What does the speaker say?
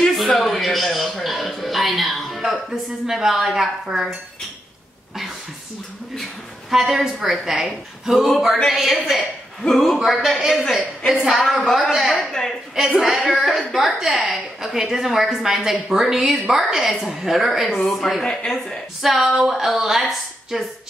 She's so weird. I love her though too. I know. Oh, this is my ball I got for Heather's birthday. Who birthday is it? Who birthday is it? It's Heather's birthday. It's Heather's birthday. Okay, it doesn't work because mine's like Brittany's birthday. It's Heather. Who birthday is it? So let's just